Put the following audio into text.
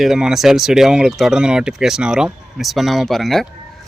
விதமான sales video உங்களுக்கு தொடர்ந்து நோட்டிஃபிகேஷன் வரும், மிஸ் பண்ணாமல் பாருங்கள்.